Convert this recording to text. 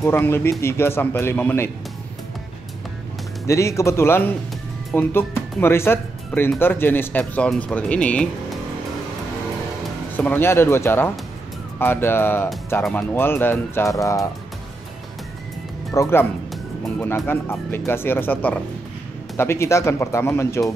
Kurang lebih 3-5 menit. Jadi kebetulan untuk mereset printer jenis Epson seperti ini, sebenarnya ada dua cara. Ada cara manual dan cara program menggunakan aplikasi resetter. Tapi kita akan pertama mencoba.